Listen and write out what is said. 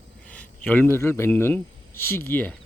열매를 맺는 시기에.